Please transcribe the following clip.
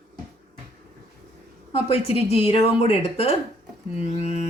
അപ്പോൾ ഇച്ചിരി ജീരകവും കൂടി എടുത്ത്.